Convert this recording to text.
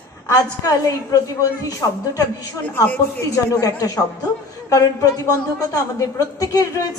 আজকাল এই প্রতিবন্ধী শব্দটা ভীষণ আপত্তিজনক একটা শব্দ, কারণ প্রতিবন্ধকতা আমাদের প্রত্যেকের রয়েছে।